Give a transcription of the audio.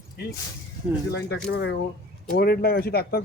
ही अशी लाईन टाकली बघा, ओव्हरहेड लाईन अशी टाकतात.